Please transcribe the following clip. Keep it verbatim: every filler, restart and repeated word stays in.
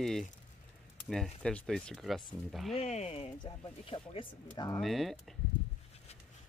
네, 될 수도 있을 것 같습니다. 네, 이제 한번 익혀 보겠습니다. 네.